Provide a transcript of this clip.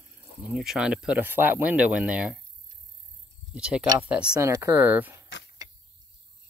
And you're trying to put a flat window in there. You take off that center curve.